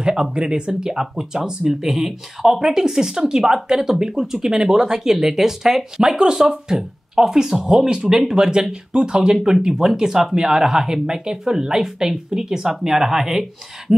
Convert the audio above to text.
है अपग्रेडेशन के आपको चांस मिलते हैं। ऑपरेटिंग सिस्टम की बात करें तो बिल्कुल चूंकि मैंने बोला था कि ये लेटेस्ट है, Microsoft Office Home Student version 2021 के साथ में आ रहा है, McAfee life time free के साथ में आ रहा है।